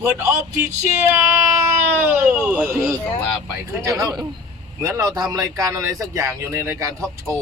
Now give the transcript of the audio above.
เพลิน Official ก็ว่าไปคือจะเขา เหมือนเราทำรายการอะไรสักอย่างอยู่ในรายการทอล์กโชว์.